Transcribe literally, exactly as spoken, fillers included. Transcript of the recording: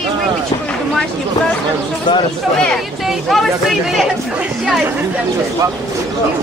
Випічкою домашньою, будь ласка, що ви стоїте? Що ви стоїте? Пригощайтеся.